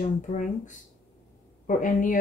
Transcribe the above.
Jump rings or any